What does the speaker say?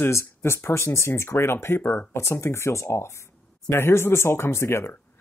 This person seems great on paper, but something feels off. Now here's where this all comes together.